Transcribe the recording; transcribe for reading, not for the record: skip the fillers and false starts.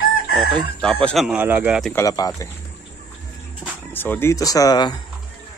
Okay, tapos yan, mga alaga natin kalapate. So dito sa